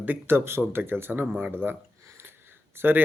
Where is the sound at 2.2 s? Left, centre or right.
Right.